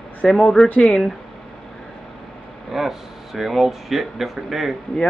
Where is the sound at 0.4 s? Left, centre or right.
Centre.